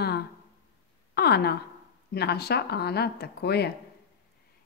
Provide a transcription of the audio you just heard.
Ana. Naša Ana, tako je.